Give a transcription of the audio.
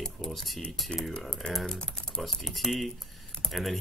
Equals T2 of n plus dt. And then